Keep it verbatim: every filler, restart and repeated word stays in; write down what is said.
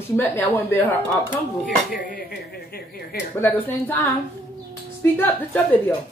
She met me, I wouldn't be her uh, comfortable. Here, here, here, here, here, here, here, here. But at the same time, speak up. This your video.